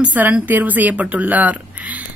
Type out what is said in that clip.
சரண் தேர்வு செய்யப்பட்டுள்ளார்.